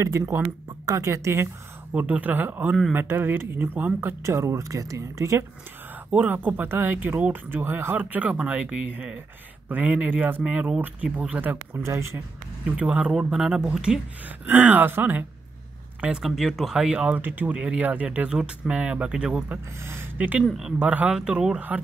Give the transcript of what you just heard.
जिनको हम पक्का कहते हैं, और दूसरा है अनमेटल जिनको हम कच्चा रोड्स कहते हैं, ठीक है। और आपको पता है कि रोड्स जो है हर जगह बनाई गई है। प्लेन एरियाज़ में रोड्स की बहुत ज़्यादा गुंजाइश है, क्योंकि वहाँ रोड बनाना बहुत ही आसान है as compare to high altitude areas या डेजर्ट्स में या बाकी जगहों पर। लेकिन बहरहाल तो रोड हर।